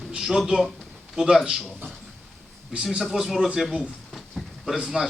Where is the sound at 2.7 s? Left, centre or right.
Centre.